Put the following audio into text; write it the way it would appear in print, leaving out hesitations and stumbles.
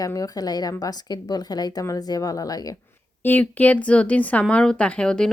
আমিও খেলাইরাম বাস্কেটবল খেলাইতে আমার যে ভালা লাগে। ইউকেত যদিন সামারও থাকে, ওদিন।